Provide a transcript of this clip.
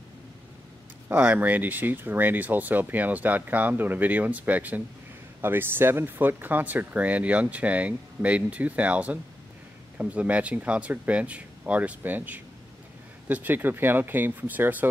Hi, I'm Randy Sheets with randyswholesalepianos.com doing a video inspection of a 7-foot concert grand Young Chang made in 2000. Comes with a matching concert bench, artist bench. This particular piano came from Sarasota,